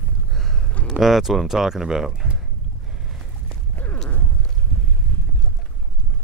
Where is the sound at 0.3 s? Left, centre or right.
Centre.